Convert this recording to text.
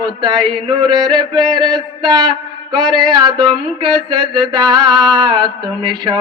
তাই নূরের ফেরেশতা করে আদমকে সেজদা। তুমি।